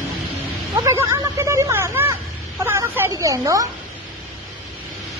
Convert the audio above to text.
Mau pegang anaknya dari mana? Orang anak saya digendong.